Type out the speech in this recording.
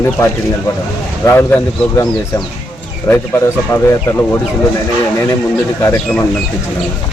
పార్టీని నిలబడ్డాం. రాహుల్ గాంధీ ప్రోగ్రాం చేశాము. రైతు భరోసా పాదయాత్రలో ఒడిశాలో నేనే ముందుండి కార్యక్రమాన్ని నడిపించినాను.